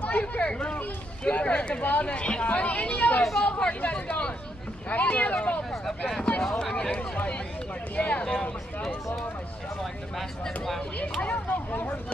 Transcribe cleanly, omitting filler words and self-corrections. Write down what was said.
Cooper. Cooper, hit the ball next time. On any other ballpark that's gone. Any other ballpark. Yeah. I don't know.